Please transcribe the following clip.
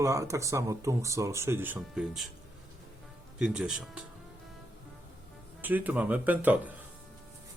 Tak samo Tungsol 65 50. Czyli tu mamy pentody.